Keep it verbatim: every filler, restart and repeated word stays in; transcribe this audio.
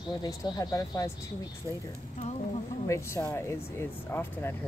Where they still had butterflies two weeks later, Oh. which uh, is, is often unheard.